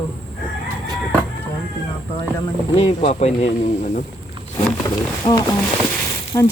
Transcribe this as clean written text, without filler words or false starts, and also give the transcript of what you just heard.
Yan, pinapakailaman yung Ano yung papay na yan yung ano? Oo.